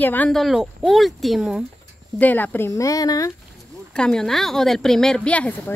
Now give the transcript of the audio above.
Llevando lo último de la primera camionada o del primer viaje, se puede.